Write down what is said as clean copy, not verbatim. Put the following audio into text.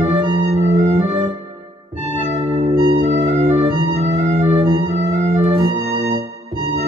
(no speech)